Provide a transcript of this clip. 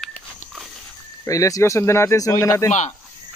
Okay, let's go. Sundan natin, sundan natin.